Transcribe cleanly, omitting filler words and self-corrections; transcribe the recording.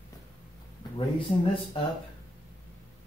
Raising this up.